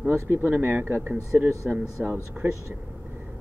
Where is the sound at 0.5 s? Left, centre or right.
Right.